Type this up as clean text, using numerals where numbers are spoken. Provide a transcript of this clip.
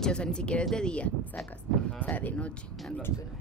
O sea, ni siquiera es de día, sacas. O sea, de noche. Han dicho que no.